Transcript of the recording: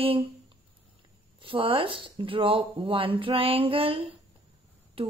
First, draw one triangle, two